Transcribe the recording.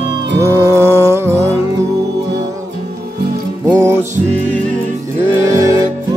ʻAlu ā mo siʻi he